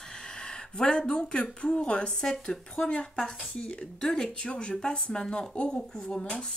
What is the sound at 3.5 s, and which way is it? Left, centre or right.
A woman's voice, left.